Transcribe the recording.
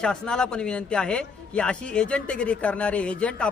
शासनाला पण विनंती आहे की अशी एजंटगिरी करणारे एजंट.